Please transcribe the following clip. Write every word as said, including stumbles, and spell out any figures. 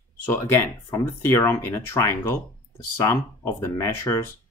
So again, from the theorem in a triangle, the sum of the measures